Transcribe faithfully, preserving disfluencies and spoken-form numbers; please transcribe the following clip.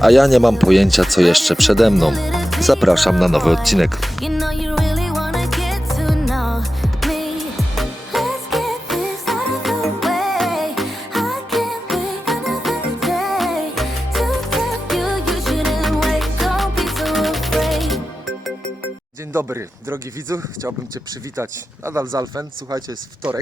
A ja nie mam pojęcia, co jeszcze przede mną. Zapraszam na nowy odcinek. You know you really wanna get to know me. Let's get this out of the way. I can't wait another day to tell you you shouldn't wait. Don't be so afraid. Dzień dobry, drogi widzu. Chciałbym Cię przywitać nadal z Alphen. Słuchajcie, jest wtorek.